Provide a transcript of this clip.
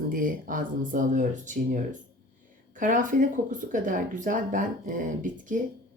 Diye ağzımıza alıyoruz, çiğniyoruz. Karanfilin kokusu kadar güzel ben bitki.